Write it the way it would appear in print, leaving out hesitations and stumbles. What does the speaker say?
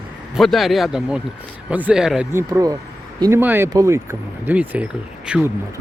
Вода рядом, он, озера, Дніпро. І немає полить кому. Дивіться, як чудно.